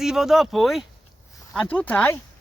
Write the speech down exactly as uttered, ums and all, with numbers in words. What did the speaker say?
I wodopój. A tutaj